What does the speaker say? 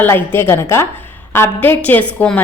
అయితే గనక అప్డేట్ చేసుకోమని.